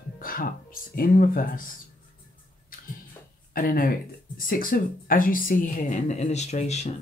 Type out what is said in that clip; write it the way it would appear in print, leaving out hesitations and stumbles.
Cups in reverse. I don't know, Six of, as you see here in the illustration,